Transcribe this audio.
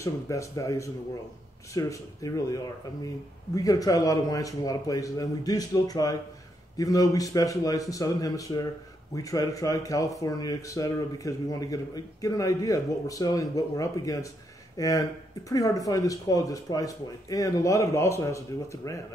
Some of the best values in the world. Seriously, they really are. I mean, we get to try a lot of wines from a lot of places, and we do still try, even though we specialize in Southern Hemisphere, we try to try California, et cetera, because we want to get an idea of what we're selling, what we're up against. And it's pretty hard to find this quality, this price point. And a lot of it also has to do with the rand.